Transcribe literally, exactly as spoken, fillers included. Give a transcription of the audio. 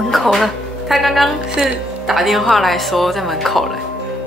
门口了，他刚刚是打电话来说在门口了。